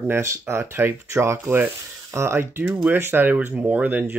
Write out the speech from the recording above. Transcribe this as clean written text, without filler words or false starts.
Type chocolate. I do wish that it was more than just